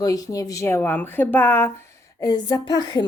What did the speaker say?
Ich nie wzięłam. Chyba zapachy.